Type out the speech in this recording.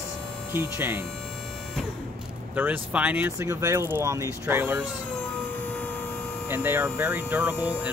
Keychain. There is financing available on these trailers, and they are very durable.